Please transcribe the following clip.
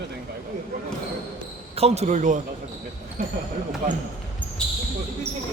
카운트로 이거.